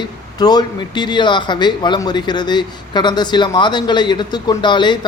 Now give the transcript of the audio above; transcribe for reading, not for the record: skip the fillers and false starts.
Troll மெட்டீரியலாகவே வலம் வருகிறது. கடந்த சில மாதங்களை எடுத்துக்கொண்டாலே.